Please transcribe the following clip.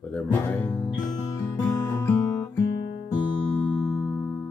But they're mine.